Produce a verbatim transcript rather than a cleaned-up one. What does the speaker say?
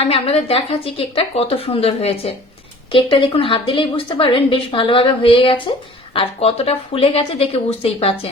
আমি আপনাদের দেখাচ্ছি কেকটা কত সুন্দর হয়েছে। কেকটা দেখুন, হাত দিলেই বুঝতে পারবেন বেশ ভালোভাবে হয়ে গেছে, আর কতটা ফুলে গেছে দেখে বুঝতেই পারছেন।